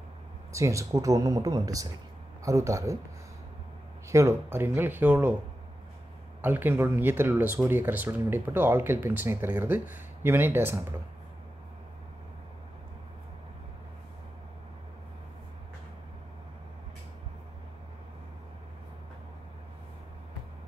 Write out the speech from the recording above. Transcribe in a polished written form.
சரி, கூற்று 1 மற்றும் 2 சரி. 66 ஹேலோ அரீன்கள் ஹேலோ அல்கேன்களுடன் ஈத்தரில் உள்ள சோடிய கரைசலுடன் இடைப்பட்டு ஆல்கைல் பென்சினை தருகிறது. இவனை டேஸ் எனப்படும்.